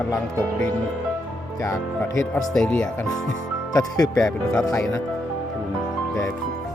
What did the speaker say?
ำลังตกดิน จากประเทศออสเตรเลียกัน ถ้าถือแปลเป็นภาษาไทยนะ แต่